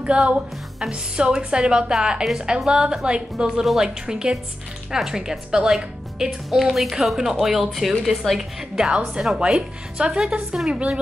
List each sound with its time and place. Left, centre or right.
0.0 s a woman's voice: right
6.5 s a woman's voice: centre